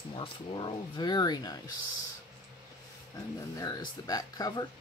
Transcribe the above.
More floral, very nice. And then there is the back cover.